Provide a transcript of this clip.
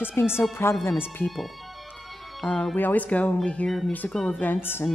Just being so proud of them as people. We always go and we hear musical events and